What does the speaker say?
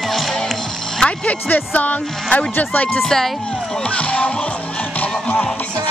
I picked this song, I would just like to say.